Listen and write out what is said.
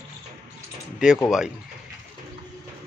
देखो भाई।